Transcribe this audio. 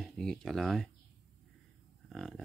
Ringgit cara.